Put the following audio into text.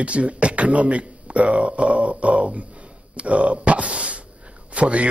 Economic path for the